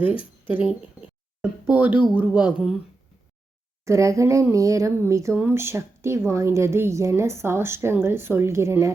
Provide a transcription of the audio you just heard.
எப்போது உருவாகும்? கிரகண நேரம் மிகவும் சக்தி வாய்ந்தது என சாஸ்திரங்கள் சொல்கின்றன.